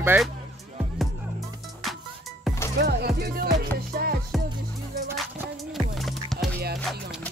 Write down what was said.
Babe. Bro, if you do it to Shad, she'll just use her last time anyway. Oh yeah, she gonna.